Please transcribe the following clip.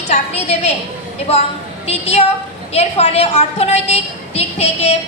চাকরি দেবে। এবং তৃতীয়, এর ফলে অর্থনৈতিক দিক থেকে।